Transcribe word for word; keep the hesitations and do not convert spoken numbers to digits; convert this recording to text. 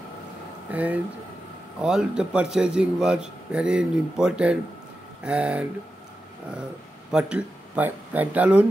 And all the purchasing was very important, and uh, pantaloon.